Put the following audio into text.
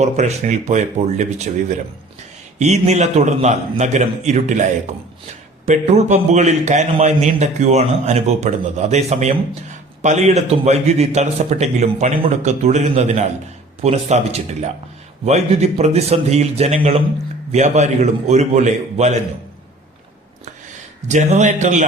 കോർപ്പറേഷനിൽ പോയപ്പോൾ ലഭിച്ച വിവരം. ഈ നില തുടർന്നാൽ നഗരം ഇരുട്ടിലായേക്കും. പെട്രോൾ പമ്പുകളിൽ കാനുമായി നീണ്ട ക്യൂ ആണ് അനുഭവപ്പെടുന്നത്. അതേസമയം പലയിടത്തും വൈദ്യുതി തടസ്സപ്പെട്ടെങ്കിലും പണിമുടക്ക് തുടരുന്നതിനാൽ പുനഃസ്ഥാപിച്ചിട്ടില്ല. വൈദ്യുതി പ്രതിസന്ധിയിൽ ജനങ്ങളും വ്യാപാരികളും ഒരുപോലെ വലഞ്ഞു. ജനറേറ്ററിൽ.